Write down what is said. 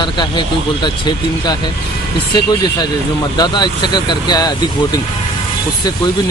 का है, कोई बोलता है 6-3 का है, इससे कोई डिसाइडेड जो मतदाता इस चक्कर करके आया अधिक वोटिंग, उससे कोई भी।